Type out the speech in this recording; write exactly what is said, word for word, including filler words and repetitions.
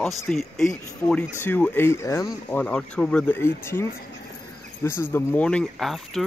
The eight forty-two A M on October the eighteenth. This is the morning after.